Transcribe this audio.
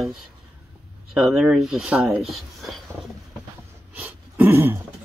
So there is the size.